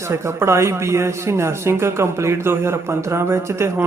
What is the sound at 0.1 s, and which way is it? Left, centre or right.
A man's voice, right.